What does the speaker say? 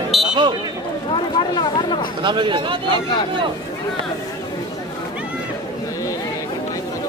बाबू।